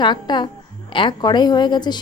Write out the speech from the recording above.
শাকটা এক কড়াই হয়ে গেছে।